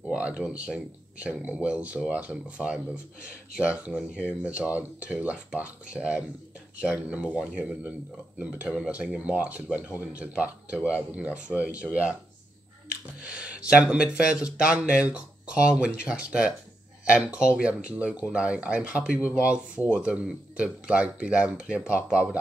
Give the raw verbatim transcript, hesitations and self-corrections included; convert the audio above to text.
Well, I don't think think we will, so I think we're fine with Circle and Hume as our two left backs. Um, Circle number one, Hume and number two, and I think in March is when Huggins is back to where we can have three, so yeah. Centre midfielders, Dan Neil, Carl Winchester, um, Corey Evans and Luke O'Nien. I'm happy with all four of them to like be there and play a part, but I would